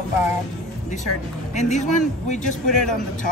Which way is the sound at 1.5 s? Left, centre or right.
Centre.